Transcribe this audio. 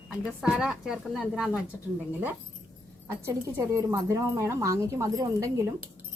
പഞ്ചസാര ചേർക്കുന്ന എന്തിനാന്ന് വെച്ചിട്ടുണ്ടെങ്കിൽ പച്ചടിക്ക് ചെറിയൊരു മധുരവും വേണം. മാങ്ങയ്ക്ക് മധുരം ഉണ്ടെങ്കിലും.